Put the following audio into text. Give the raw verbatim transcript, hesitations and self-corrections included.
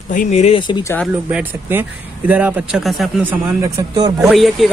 भाई मेरे जैसे भी चार लोग बैठ सकते हैं। इधर आप अच्छा खासा अपना सामान रख सकते हो। और भैया की।